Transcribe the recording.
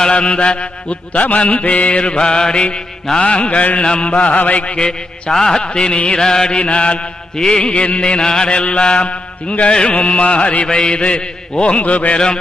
அளந்த உத்தமன் பேர் பாடி நாங்கள் நம்பாவைக்கு சாத்தி நீராடினால் தீங்கின்றி நாடெல்லாம் திங்கள் மும்மாறி பெய்து ஓங்கு பெறும்.